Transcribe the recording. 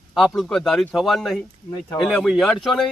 આપણું કોઈ ધાર્યું થવાનું નહીં. નહીં થવાનું. એટલે અમે યાદ છો નહીં.